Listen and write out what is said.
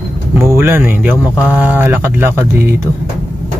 Umuulan eh, hindi ako makalakad-lakad dito.